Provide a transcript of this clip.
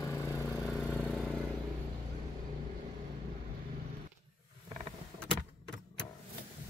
(no speech)